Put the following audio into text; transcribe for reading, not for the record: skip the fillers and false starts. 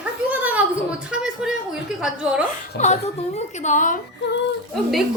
학교 가다가 무슨 뭐 참외 소리하고 이렇게 간 줄 알아? 아, 저 너무 웃기다. 내